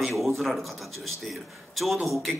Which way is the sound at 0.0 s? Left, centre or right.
Centre.